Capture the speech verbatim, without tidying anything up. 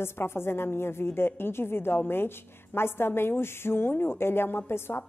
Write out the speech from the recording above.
Para fazer na minha vida individualmente, mas também o Júnior, ele é uma pessoa.